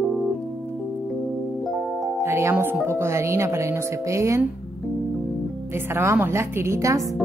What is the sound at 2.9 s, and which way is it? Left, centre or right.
A woman's voice, right.